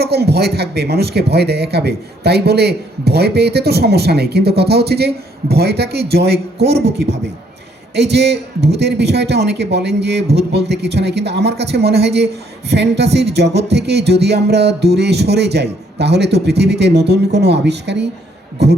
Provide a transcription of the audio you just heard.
রকম ভয় থাকবে, মানুষকে ভয় দেখাবে, তাই বলে ভয় পেতে তো সমস্যা নেই, কিন্তু কথা হচ্ছে যে ভয়টাকে জয় করব কিভাবে। এই যে ভূতের বিষয়টা অনেকে বলেন যে ভূত বলতে কিছু নাই, কিন্তু আমার কাছে মনে হয় যে ফ্যান্টাসির জগৎ থেকে যদি আমরা দূরে সরে যাই তাহলে তো পৃথিবীতে নতুন কোনো আবিষ্কারই।